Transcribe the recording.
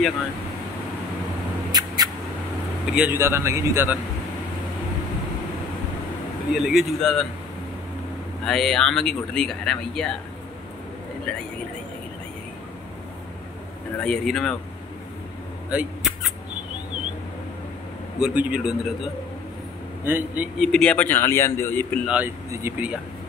कहाँ है? प्रिया जूता तन लगी, जूता तन प्रिया लगी जूता तन। अरे आम की गुठली खा रहे हैं भैया। लड़ाई है, लड़ाई है, लड़ाई है, लड़ाई है ना मैं। अरे गोल पीछे पीछे ढूंढ रहे तो ये प्रिया पर चढ़ा लिया दो, ये पिल्ला ये प्रिया।